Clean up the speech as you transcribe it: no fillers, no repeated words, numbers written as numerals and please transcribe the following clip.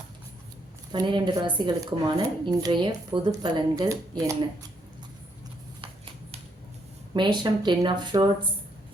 12 ராசிகளுக்குமான இன்றைய பொது பலன்கள் என்ன? மேஷம் 10 ஆஃப் ஷோர்ட்ஸ்.